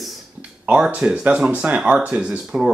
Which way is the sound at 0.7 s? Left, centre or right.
Centre.